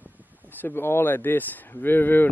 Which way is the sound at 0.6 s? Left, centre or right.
Left.